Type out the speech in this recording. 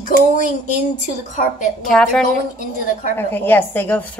Going into the carpet. Look, Catherine, they're going into the carpet. Okay, yes, they go through.